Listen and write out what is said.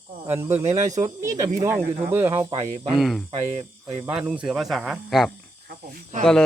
อันเบิ่งในไลฟ์สดมีแต่พี่น้องยูทูบเบอร์เฮาไปบ้าน อืม ไปบ้านลุงเสือภาษา ครับ ครับผม ก็เลย